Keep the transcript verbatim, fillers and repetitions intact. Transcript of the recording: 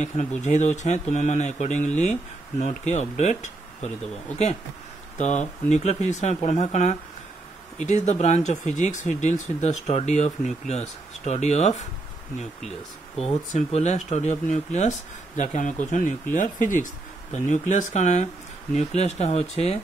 ଏখানে ବୁଝେଇ ଦଉଛେଁ, ତୁମେ ମାନେ ଆକର୍ଡିଂଲି ନୋଟ୍ କେ ଅପଡେଟ୍ କରିଦେବ। ଓକେ, ତ ନ୍ୟୁକ୍ଲିୟର ଫିଜିକ୍ସ ଆମେ ପଢ଼ମା କାଣା? It is the branch of physics which deals with the study of nucleus. Study of nucleus ବହୁତ simple Hai. Study of nucleus, ଯାକେ ଆମେ କହୁଛୁଁ ନ୍ୟୁକ୍ଲିୟର ଫିଜିକ୍ସ। ତ ନ୍ୟୁକ୍ଲିୟସ୍ କାଣା? ନ୍ୟୁକ୍ଲିୟସଟା ହଉଛେ।